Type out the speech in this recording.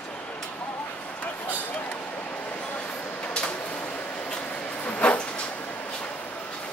(no speech)